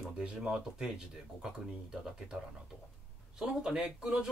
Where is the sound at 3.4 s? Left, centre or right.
Centre.